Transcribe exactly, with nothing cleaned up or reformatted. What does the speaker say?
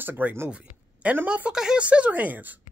It's a great movie. And the motherfucker has scissor hands.